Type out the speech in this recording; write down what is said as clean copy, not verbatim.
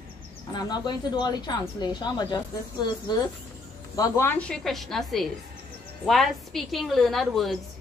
And I'm not going to do all the translation, but just this first verse. Bhagwan Sri Krishna says, while speaking learned words,